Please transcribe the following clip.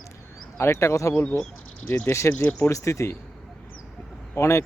আরেকটা কথা বলবো যে দেশের যে পরিস্থিতি অনেক।